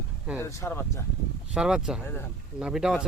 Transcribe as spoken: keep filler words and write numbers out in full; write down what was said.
হ্যাঁ। সার বাচ্চা। সার বাচ্চা, নাভিটাও আছে।